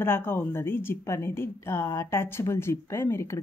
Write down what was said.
దాకా ఉంది అది జిప్ అనేది, అటాచబుల్ జిప్పే. మీరు ఇక్కడ.